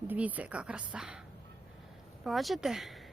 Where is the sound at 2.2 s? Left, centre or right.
Centre.